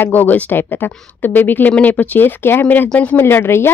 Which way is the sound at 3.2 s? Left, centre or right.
Left.